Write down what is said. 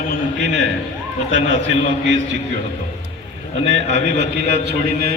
મૂકીને પોતાના અસીલનો કેસ જીત્યો હતો અને આવી વકીલાત છોડીને.